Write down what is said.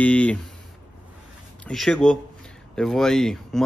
E chegou. Levou aí uma